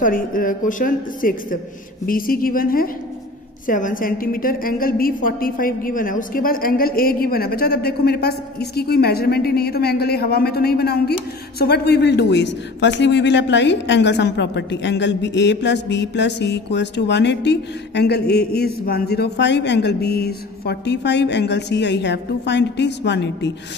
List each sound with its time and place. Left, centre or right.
0.0 s a woman's voice: left